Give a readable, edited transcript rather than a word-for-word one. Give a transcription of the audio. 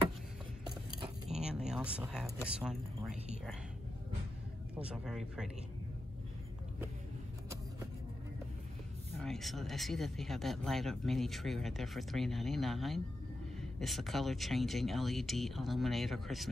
And they also have this one right here. Those are very pretty. All right, so I see that they have that light up mini tree right there for $3.99. It's a color changing LED illuminator Christmas.